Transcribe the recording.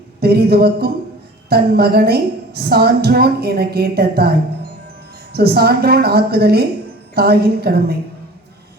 பெரிதுவக்கும் தன் மகனை சான்றோன் என கேட்ட தாய். ஸோ சான்றோன் ஆக்குதலே தாயின் கடமை.